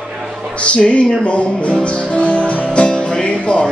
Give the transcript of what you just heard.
Senior moments, brain fart.